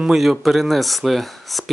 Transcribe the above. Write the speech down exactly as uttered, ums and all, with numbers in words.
Ми його перенесли з